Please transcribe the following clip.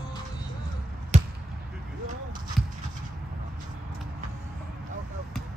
Good, good. Out, out.